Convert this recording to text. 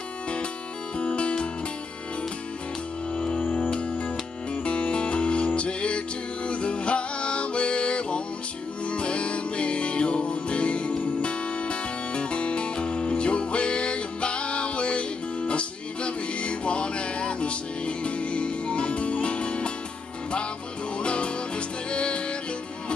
Take to the highway, won't you lend me your name? Your way and my way, I seem to be one and the same. Mama don't understand it.